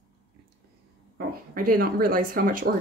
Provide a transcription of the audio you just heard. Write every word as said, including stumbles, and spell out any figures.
Oh, I did not realize how much